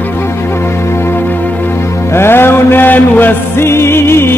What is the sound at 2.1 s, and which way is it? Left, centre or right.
Music, left.